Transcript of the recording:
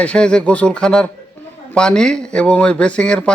এসে যে গোসলখানার পানি এবং ওই বেসিংয়ের পানি।